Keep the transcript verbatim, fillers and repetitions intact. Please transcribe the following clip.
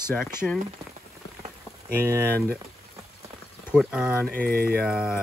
Section and put on a uh,